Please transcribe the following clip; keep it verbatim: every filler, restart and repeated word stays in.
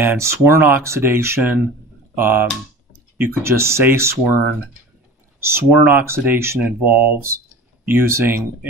And Swern oxidation, um, you could just say Swern. Swern oxidation involves using